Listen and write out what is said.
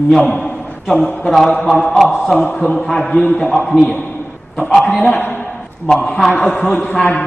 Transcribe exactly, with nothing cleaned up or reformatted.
ខ្ញុំចុងក្រោយបងអស់សង្ឃឹមថាយើងទាំងអស់គ្នាទាំងអស់គ្នាហ្នឹងបង្ហាញឲ្យឃើញថា។